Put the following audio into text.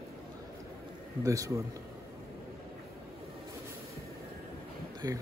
This one.